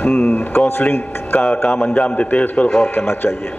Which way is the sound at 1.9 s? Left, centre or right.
Left.